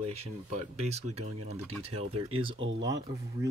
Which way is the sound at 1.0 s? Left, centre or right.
Right.